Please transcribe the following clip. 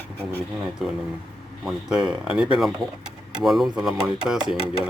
ลำโพงตัวนี้ข้างในตัวหนึ่งมอนิเตอร์ อันนี้เป็นลำโพง volume สำหรับมอนิเตอร์เสียงอย่างเดียว